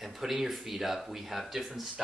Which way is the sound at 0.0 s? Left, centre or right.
Centre.